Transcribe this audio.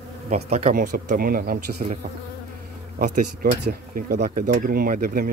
Va sta cam o săptămână, n-am ce să le fac. Asta e situația, fiindcă dacă îi dau drumul mai devreme,